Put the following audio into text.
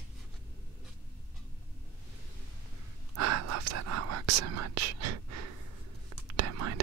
I love that artwork so much. Don't mind.